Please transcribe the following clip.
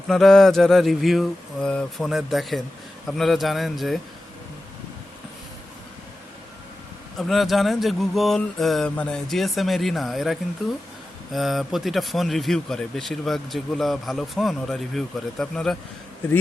আপনারা যারা রিভিউ ফোনের দেখেন, আপনারা জানেন যে গুগল মানে জিএসএম এরিনা, এরা কিন্তু প্রতিটা ফোন রিভিউ করে। বেশিরভাগ যেগুলো ভালো ফোন ওরা রিভিউ করে। তো আপনারা